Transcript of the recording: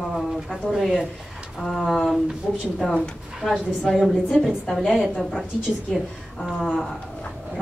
Которые, в общем-то, каждый в своем лице представляет практически.